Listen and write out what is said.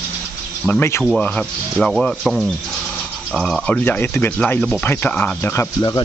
มันไม่ชัวร์ครับ เราก็ต้อง เอาน้ำยา S11 ไล่ระบบให้สะอาดนะครับ แล้วก็